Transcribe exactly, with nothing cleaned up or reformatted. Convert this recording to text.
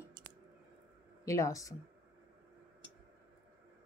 ఇలా వస్తుంది.